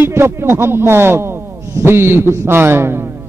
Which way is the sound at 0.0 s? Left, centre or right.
Right.